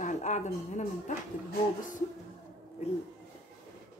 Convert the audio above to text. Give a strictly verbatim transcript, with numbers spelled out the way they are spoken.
على القاعدة من هنا من تحت، اللي هو بصوا.